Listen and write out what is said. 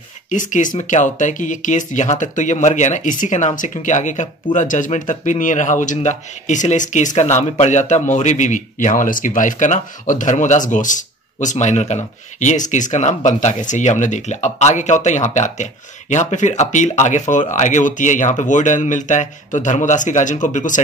इस केस में क्या होता है कि ये केस यहाँ तक तो ये मर गया ना इसी के नाम से, क्योंकि आगे का पूरा जजमेंट तक भी नहीं रहा वो जिंदा, इसलिए इस केस का नाम ही पड़ जाता है मोहरी बीवी, यहाँ वाला उसकी वाइफ का नाम, और धर्मोदास घोष उस माइनर का नाम। ये इस केस का नाम बनता कैसे, ये हमने देख लिया। अब आगे क्या होता है, यहाँ पे आते हैं, यहाँ पे फिर अपील आगे आगे होती है, यहाँ पे वोट मिलता है, तो धर्मोदास के गार्जियन को बिल्कुल।